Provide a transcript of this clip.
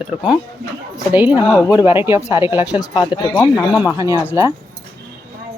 இருக்கோம். So daily நம்ம ஒவ்வொரு variety of saree collections பார்த்துட்ருக்கோம் நம்ம மகன்யாஸில்.